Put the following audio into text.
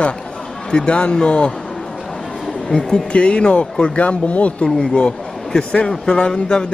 Ti danno un cucchiaino col gambo molto lungo che serve per andare.